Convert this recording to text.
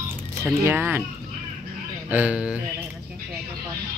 ฉันย้าน เออ แช่ไว้ให้มันแข็งๆ ซะก่อน